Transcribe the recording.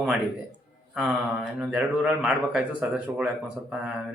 ಮಾಡಿವೆ. ಇನ್ನೊಂದು ಎರಡು ಊರಲ್ಲಿ ಮಾಡಬೇಕಾಯ್ತು. ಸದಸ್ಯರುಗಳು ಯಾಕೋ ಒಂದು ಸ್ವಲ್ಪ.